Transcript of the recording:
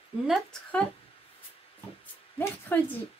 Notre mercredi.